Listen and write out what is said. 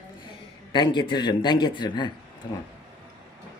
Ben getiririm, ben getiririm. Ha, tamam.